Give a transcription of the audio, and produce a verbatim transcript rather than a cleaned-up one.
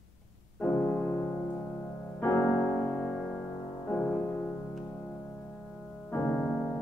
(no speech)